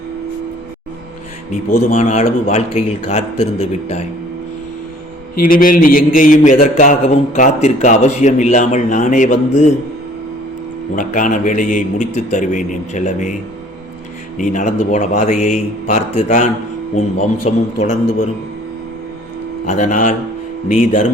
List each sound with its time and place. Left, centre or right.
1.9 s a man's voice: left
5.5 s a man's voice: left
10.9 s a man's voice: left
14.3 s a man's voice: left
19.6 s a man's voice: left